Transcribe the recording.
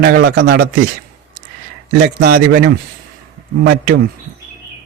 നടത്തി ലഗ്നാധിപനും മറ്റും.